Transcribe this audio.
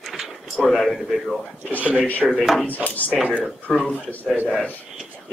for that individual, just to make sure they meet some standard of proof to say that,